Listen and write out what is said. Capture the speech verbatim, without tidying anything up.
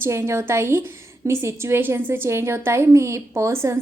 Change అవుతాయి, మీ situations change అవుతాయి, మీ persons.